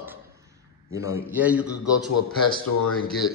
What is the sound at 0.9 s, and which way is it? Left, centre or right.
Speech, centre.